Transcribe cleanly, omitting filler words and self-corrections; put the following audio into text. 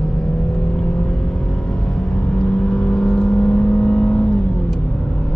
(no speech)